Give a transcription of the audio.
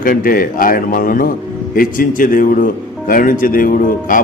ఎందుకంటే ఆయన మనలను హెచ్చించే దేవుడు, కరుణించే దేవుడు.